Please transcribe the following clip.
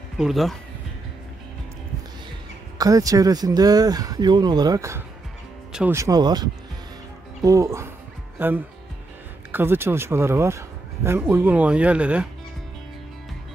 Burada. Kale çevresinde yoğun olarak çalışma var. Bu hem kazı çalışmaları var, hem uygun olan yerlere.